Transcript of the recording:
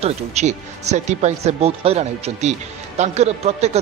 ଯାଉଛି, ସେଥିପାଇଁ ସେ ବହୁତ ହଇରାଣ ହେଉଛନ୍ତି। ତାଙ୍କର ପ୍ରତ୍ୟେକ।